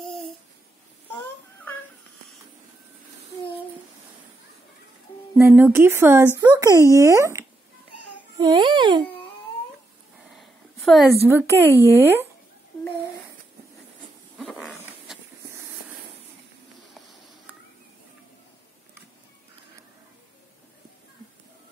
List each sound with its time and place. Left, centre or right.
5.3 s a woman's voice: centre
7.9 s a sound: left
8.4 s speech: centre
10.3 s a sound: centre
11.1 s a woman's voice: centre
14.4 s dog: centre